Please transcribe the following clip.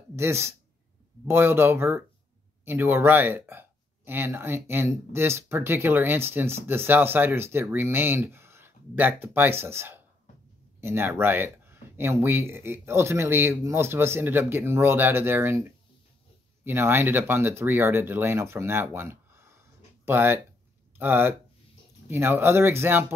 This boiled over into a riot. And in this particular instance, the Southsiders that remained backed the Paisas in that riot. And we ultimately, most of us ended up getting rolled out of there. And, you know, I ended up on the 3-yard at Delano from that one. But, you know, other examples.